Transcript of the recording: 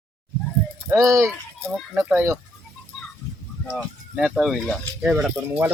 এই অমুক নেতা আইও। নেতা হইলা। এ বেটা, তোর মোবাইল।